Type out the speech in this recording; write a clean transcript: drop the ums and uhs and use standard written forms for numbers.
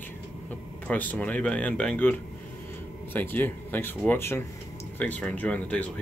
I'll post them on eBay and Banggood. Thank you. Thanks for watching. Thanks for enjoying the diesel.